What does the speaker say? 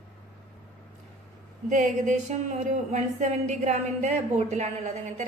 ഇത് ഏകദേശം ഒരു 170 ഗ്രാമിന്റെ ബോട്ടിലാണുള്ളത്. അങ്ങനത്തെ.